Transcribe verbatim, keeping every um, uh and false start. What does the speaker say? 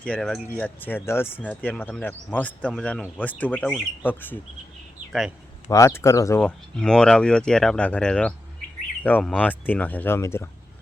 અત્યારે વાગી ગયા છે દસ ને અત્યારમાં તમને એક મસ્ત મજાનું વસ્તુ બતાવું ને, પક્ષી કાંઈ વાત કરો. જુઓ, મોર આવ્યો અત્યારે આપણા ઘરે. જો, કેવો મસ્તીનો છે જો મિત્રો.